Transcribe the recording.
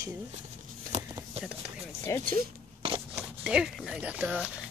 Two. Got the three right there too. Right there. And I got the.